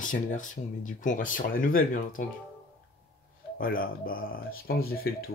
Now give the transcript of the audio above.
L'ancienne version, mais du coup on reste sur la nouvelle bien entendu. Voilà, bah je pense que j'ai fait le tour.